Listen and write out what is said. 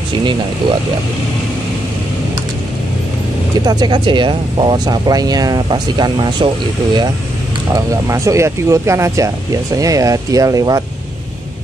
Sini, nah itu hati-hati. Kita cek aja ya power supply-nya, pastikan masuk gitu ya. Kalau nggak masuk ya diurutkan aja. Biasanya ya dia lewat.